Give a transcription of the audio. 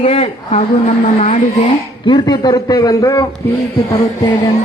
ಹಾಗೂ ನಮ್ಮ ನಾಡಿಗೆ ಕೀರ್ತಿ ತರುತ್ತೇವೆಂದು ಕೀರ್ತಿ ತರುತ್ತೇವೆಂದು.